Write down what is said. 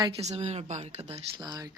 Herkese merhaba arkadaşlar.